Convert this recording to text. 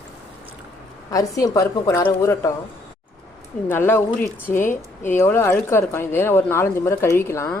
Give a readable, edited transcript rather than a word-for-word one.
அரிசியும் பருப்பும் கொஞ்ச நேரம் ஊறட்டும். இது நல்லா ஊறிடுச்சு. இது எவ்வளோ அழுக்காக இருக்கும், இது ஒரு 4-5 முறை கழுவிக்கலாம்.